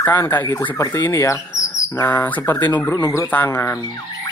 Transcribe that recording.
Kan kayak gitu seperti ini ya. Nah, seperti numbruk-numbruk tangan.